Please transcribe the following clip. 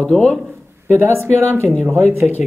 به دست بیارم که نیروهای تکیه.